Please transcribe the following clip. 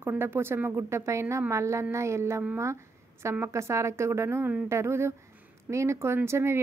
కొండపోచమ్మ గుట్ట పైన మల్లన్న, ఎల్లమ్మ, సమ్మక్క సారక్క కూడాను ఉంటారు. నేను కొంచెమే.